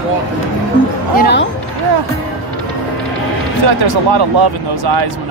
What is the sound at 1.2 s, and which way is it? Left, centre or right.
Speech, centre.